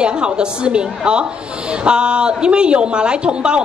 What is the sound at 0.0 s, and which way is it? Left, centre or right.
A woman's voice, centre.